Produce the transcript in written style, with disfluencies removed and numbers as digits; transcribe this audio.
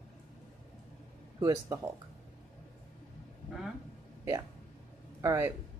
Who is the Hulk. Uh-huh. Yeah. All right.